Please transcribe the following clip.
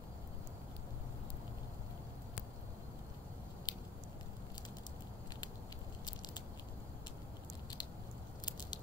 (no speech)